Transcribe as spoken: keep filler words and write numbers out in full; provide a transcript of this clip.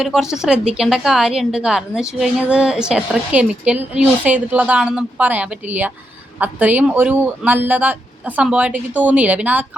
കുറച്ച് ശ്രദ്ധിക്കേണ്ട കാര്യമുണ്ട്. കാരണം എന്ന് വെച്ച് കഴിഞ്ഞാൽ എത്ര കെമിക്കൽ യൂസ് ചെയ്തിട്ടുള്ളതാണെന്ന് നമുക്ക് പറയാൻ പറ്റില്ല. അത്രയും ഒരു നല്ലതാ സംഭവമായിട്ട് എനിക്ക് തോന്നിയില്ല. പിന്നെ ആ.